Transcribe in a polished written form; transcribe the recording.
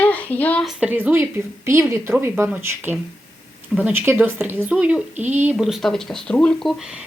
Я стерилізую півлітрові баночки. Баночки достерилізую і буду ставити каструльку.